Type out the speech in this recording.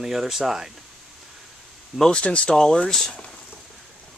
The other side. Most installers